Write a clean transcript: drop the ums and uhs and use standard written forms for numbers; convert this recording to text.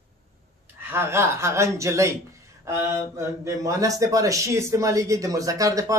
هغه نجلۍ. د مؤنث لپاره she استعمالیږي، د مذکر لپاره.